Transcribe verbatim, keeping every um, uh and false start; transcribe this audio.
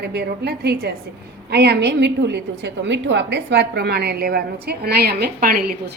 બે રોટલા થઈ જશે. અહીંયા મેં મીઠું લીધું છે, તો મીઠું આપણે સ્વાદ પ્રમાણે લેવાનું છે. અને અહીંયા મેં પાણી લીધું છે.